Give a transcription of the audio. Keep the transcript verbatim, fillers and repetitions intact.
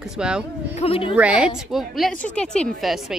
As well. Can we do red? Well, let's just get in first, sweetie.